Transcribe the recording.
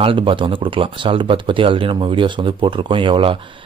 Salt பாத் வந்து கொடுக்கலாம். Salt பாத் பற்றி ஆல்ரெடி நம்ம வீடியோஸ் வந்து போட்டிருக்கோம். எவ்வளோ